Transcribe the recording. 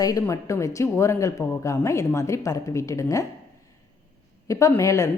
Side மட்டும் வச்சு ஓரங்கள் போகாமல் இது மாதிரி பரப்பி விட்டுடுங்க. இப்போ மேலேருந்து